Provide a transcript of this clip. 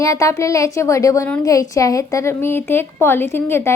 आता आपल्याला याचे वडे बनवून घ्यायचे आहेत. तर मी इथे एक पॉलिथिन घेत आहे.